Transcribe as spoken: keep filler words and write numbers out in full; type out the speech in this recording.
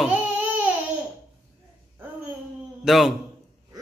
Dong.